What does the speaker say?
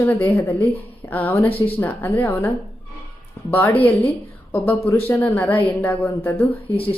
ದೇಹದಲ್ಲಿ ಅವನ ಶಿಶ್ನ, ಅಂದರೆ ಅವನ ಬಾಡಿಯಲ್ಲಿ ಒಬ್ಬ ಪುರುಷನ ನರ ಎಂಡಾಗುವಂಥದ್ದು ಈ.